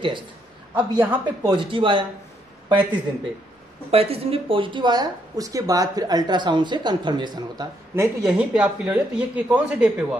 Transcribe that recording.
Test. अब यहाँ पे पॉजिटिव आया 35 दिन पे, 35 दिन में पॉजिटिव आया, उसके बाद फिर अल्ट्रासाउंड से कंफर्मेशन होता, नहीं तो यहीं पे आप क्लियर हो जाए। तो ये कौन से डे पे हुआ?